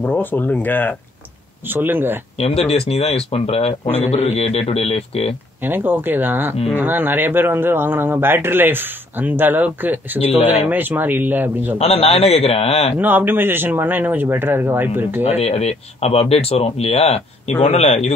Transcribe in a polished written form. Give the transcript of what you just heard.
Bro சொல்லுங்க. சொல்லுங்க. M30s நீ தான் யூஸ் பண்ற, உனக்கு எப்படி இருக்கு day to day லைஃப்க்கு? எனக்கு ஓகே தான். ஆனா நிறைய பேர் வந்து வாங்குனாங்க, பேட்டரி லைஃப் அந்த அளவுக்கு 6000 mAh மாதிரி இல்ல அப்படின்னு சொல்றாங்க. ஆனா நான் என்ன கேக்குறேன், இன்னும் ஆப்டிமைசேஷன் பண்ணா இன்னும் கொஞ்சம் பெட்டரா இருக்க வாய்ப்பு இருக்கு. அதே அப்ப அப்டேட்ஸ் வரும் இல்லையா? இப்போ ஒண்ணும் இல்ல, இது.